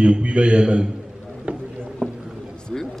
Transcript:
Ekwu ibe ya eme.